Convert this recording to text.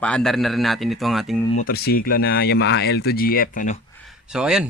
Paandar na rin natin ito ang ating motorsiklo na Yamaha L2GF ano. So ayun.